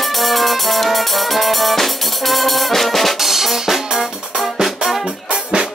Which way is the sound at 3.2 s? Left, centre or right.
Centre.